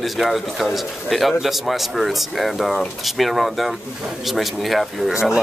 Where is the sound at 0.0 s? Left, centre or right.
Centre.